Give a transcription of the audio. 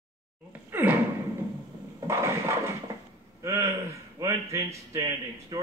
One pin standing.